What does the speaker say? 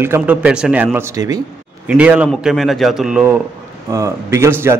Welcome to pets and animals TV. ఇండియాలో ముఖ్యమైన జాతుల్లో బిగల్స్ జాతి.